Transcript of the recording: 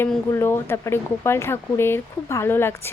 গুলো, তারপরে গোপাল ঠাকুরের খুব ভালো লাগছে।